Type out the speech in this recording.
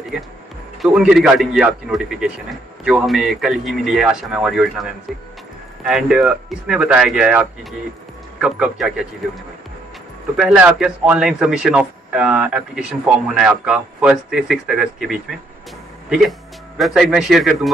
ठीक है। तो उनके रिगार्डिंग ये आपकी नोटिफिकेशन है जो हमें कल ही मिली है आशा मैम और योजना मैम से। एंड इसमें बताया गया है आपकी कि कब कब क्या क्या चीज़ें होने वाली हैं। तो पहला है आपके पास online submission of application form होना है आपका 1 से 6 अगस्त के बीच में, ठीक है। वेबसाइट मैं शेयर कर दूंगा।